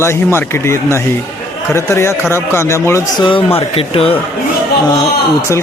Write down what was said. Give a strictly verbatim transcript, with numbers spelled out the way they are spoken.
Market येत नाही. खरं तर या खराब कांद्यामुळंच मार्केट अ, उचल.